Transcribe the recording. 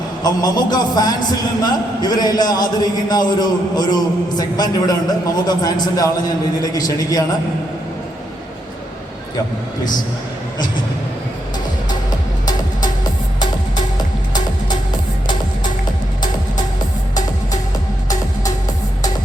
അപ്പം മമ്മൂക്ക ഫാൻസിൽ നിന്ന് ഇവരെല്ലാം ആദരിക്കുന്ന ഒരു സെഗ്മെന്റ് ഇവിടെ ഉണ്ട്. മമ്മൂക്ക ഫാൻസിന്റെ ആളെ ഞാൻ വേദിയിലേക്ക് ക്ഷണിക്കുകയാണ്. പ്ലീസ്.